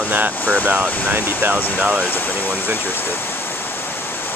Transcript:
That for about $90,000 if anyone's interested.